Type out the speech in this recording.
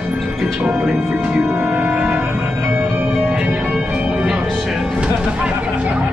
It's opening for you. Oh shit.